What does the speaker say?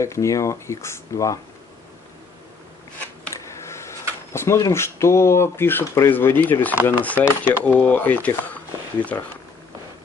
Neo X2. Посмотрим, что пишет производитель у себя на сайте о этих твиттерах.